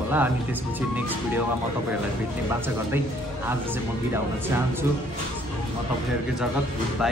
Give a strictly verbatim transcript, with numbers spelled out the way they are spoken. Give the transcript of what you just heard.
होला। अनि त्यसपछि नेक्स्ट भिडियोमा म तपाईँहरूलाई भेट्ने बाचा गर्दै आज चाहिँ म बिदा हुन चाहन्छु। म तपाईँहरूकै जगत, गुड बाई।